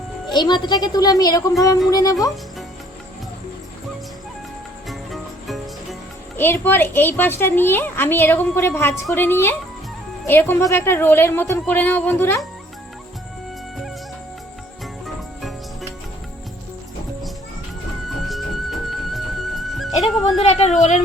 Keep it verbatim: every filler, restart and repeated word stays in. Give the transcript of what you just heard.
এই মাথাটাকে তুলে আমি এরকমভাবে মুড়ে নেব। এরপর এই পাশটা নিয়ে আমি এরকম করে ভাঁজ করে নিয়ে এরকমভাবে একটা রোলের মতন করে নেবো বন্ধুরা। এই দেখো বন্ধুরা, একটা রোলের।